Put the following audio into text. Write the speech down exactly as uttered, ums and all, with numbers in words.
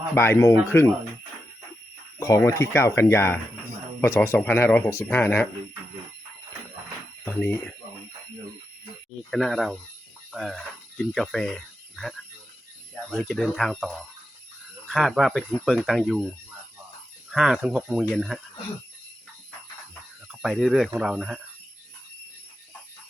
บ่ายโมงครึ่ง ของวันที่ เก้า กันยา พศ สองพันห้าร้อยหกสิบห้า นะฮะ ตอนนี้ คณะเราเอ่อกินกาแฟนะฮะ เดี๋ยวจะเดินทางต่อ คาดว่าไปถึงเปิงตังยู ห้าถึงหกโมงเย็นฮะ แล้วก็ไปเรื่อยๆของเรานะฮะ